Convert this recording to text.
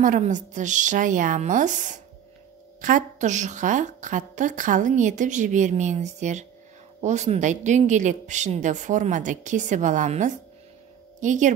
Қамырымызды жаямыз. Қатты жұқа, қатты қалың етіп жібермеңіздер. Осындай дөңгелек пішінді формада кесіп аламыз. Егер